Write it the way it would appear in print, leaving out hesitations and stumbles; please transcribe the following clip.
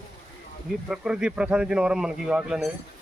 ఇది ప్రకృతి ప్రసాదించిన వరం మనకి ఈ ఆకులు అనేవి.